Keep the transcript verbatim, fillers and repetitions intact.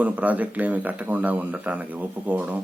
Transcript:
ప్రాజెక్టులు ఏమి కట్టకుండా ఉండటానికి ఒప్పుకోవడం.